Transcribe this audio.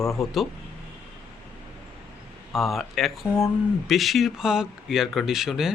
হতো। আর এখন বেশিরভাগ এয়ার কন্ডিশনে।